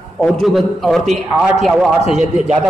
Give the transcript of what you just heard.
और जो औरतें 8 या 8 से ज़्यादा।